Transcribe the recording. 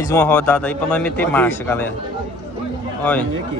Mais uma rodada aí pra nós meter marcha, galera. Olha.